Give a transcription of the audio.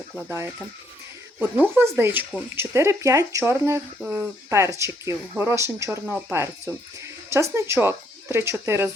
Закладаєте. Одну гвоздичку, 4-5 чорних перчиків, горошин чорного перцю, часничок 3-4.